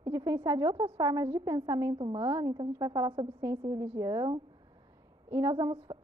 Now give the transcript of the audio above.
E diferenciar de outras formas de pensamento humano. Então a gente vai falar sobre ciência e religião. E nós vamos